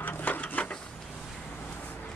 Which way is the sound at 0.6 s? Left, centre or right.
Left.